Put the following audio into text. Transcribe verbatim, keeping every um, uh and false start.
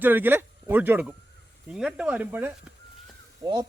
ഒരിക്കൽ ഒഴിച്ചു കൊടുക്കും. ഇങ്ങോട്ട് വരുമ്പോൾ.